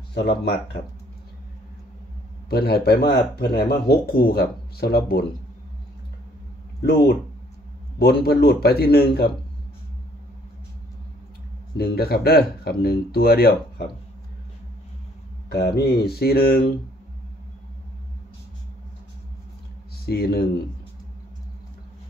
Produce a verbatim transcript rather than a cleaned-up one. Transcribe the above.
สำหรับมักครับ เพิ่นให้ไปมาเพิ่นให้มาหกคู่ครับสำหรับบน ลูด บนเพิ่นลูดไปที่หนึ่งครับ หนึ่งนะครับเด้อครับหนึ่งตัวเดียวครับ ก็มีสี่หนึ่ง สี่หนึ่ง